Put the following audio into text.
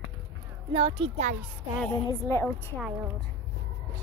Naughty daddy scaring his little child.